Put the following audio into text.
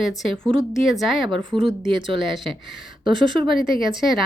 হয়েছে, ফুরুত দিয়ে যায় আবার ফুরুত দিয়ে চলে আসে। তো শ্বশুরবাড়িতে গেছে।